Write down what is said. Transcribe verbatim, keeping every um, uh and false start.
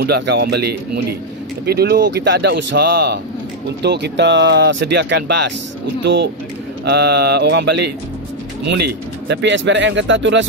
Mudahkan orang balik mengundi. Tapi dulu kita ada usaha untuk kita sediakan bas untuk uh, orang balik mengundi. Tapi S P R M kata tu dah.